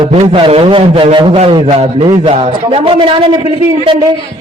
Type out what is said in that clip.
Please sir, వదిలేయండి sir, ఒకసారి sir, please sir. మీ అమ్మ మీ నాన్నని పిలిపించండి.